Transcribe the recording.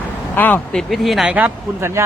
อ้าวติดวิธีไหนครับ คุณสัญญา